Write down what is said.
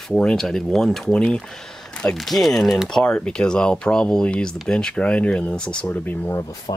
4-inch. I did 120 again, in part because I'll probably use the bench grinder, and this will sort of be more of a